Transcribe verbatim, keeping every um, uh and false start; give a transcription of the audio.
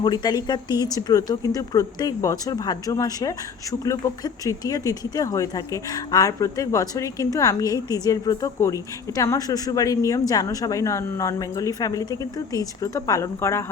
হরিতালিকা তিজ ব্রত কিন্তু প্রত্যেক বছর ভাদ্র মাসের শুক্লপক্ষের তৃতীয় তিথিতে হয়ে থাকে, আর প্রত্যেক বছরই কিন্তু আমি এই তিজের ব্রত করি। এটা আমার শ্বশুরবাড়ির নিয়ম, জানো সবাই, নন নন বেঙ্গলি ফ্যামিলিতে কিন্তু তিজ ব্রত পালন করা হয়।